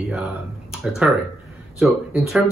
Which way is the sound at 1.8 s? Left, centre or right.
Centre.